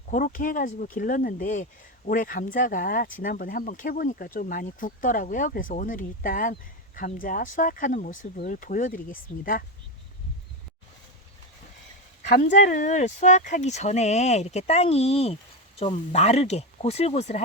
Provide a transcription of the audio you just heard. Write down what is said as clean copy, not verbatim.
그렇게 해가지고 길렀는데 올해 감자가 지난번에 한번 캐보니까 좀 많이 굵더라고요. 그래서 오늘 일단 감자 수확하는 모습을 보여드리겠습니다. 감자를 수확하기 전에 이렇게 땅이 좀 마르게 고슬고슬.